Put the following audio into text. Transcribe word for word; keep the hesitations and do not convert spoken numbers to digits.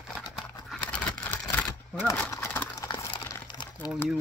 Oh yeah. All new.